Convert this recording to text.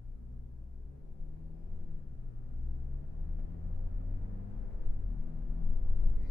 (no speech)